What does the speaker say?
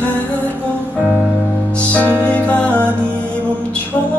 시간이 멈춰.